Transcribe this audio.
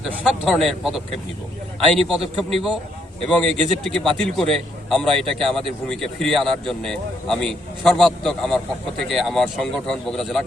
সব ধরনের পদক্ষেপ নিব, আইনি পদক্ষেপ নিব এবং এই গেজেটটিকে বাতিল করে আমরা এটাকে আমাদের ভূমিকে ফিরিয়ে আনার জন্য আমি সর্বাত্মক আমার পক্ষ থেকে আমার সংগঠন বগুড়া জেলা।